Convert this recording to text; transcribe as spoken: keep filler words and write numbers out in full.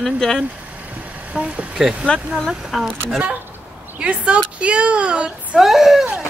And Dan. Bye. Okay. Let no let oh. You're so cute.